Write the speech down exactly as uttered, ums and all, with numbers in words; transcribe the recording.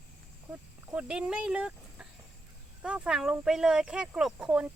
ขุดขุดดินไม่ลึก ก็ฝังลงไปเลยแค่กลบโคน